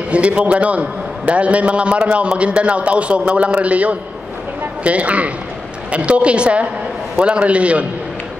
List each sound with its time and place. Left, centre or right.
0.1 s a man's voice: right